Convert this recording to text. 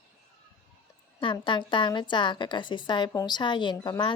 น้ำต่างๆ นะจ้า ก็สิใส่ผงชาเย็นประมาณ